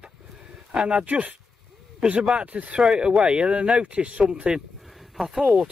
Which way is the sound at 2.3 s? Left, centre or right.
Right.